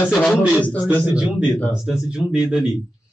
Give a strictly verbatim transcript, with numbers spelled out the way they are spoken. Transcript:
Distância de um dedo, distância de um dedo, Tá. distância de um dedo ali.